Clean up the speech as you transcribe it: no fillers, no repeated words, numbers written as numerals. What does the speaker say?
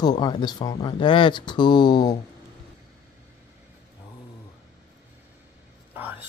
Cool. All right, this phone. All right, that's cool. Oh, this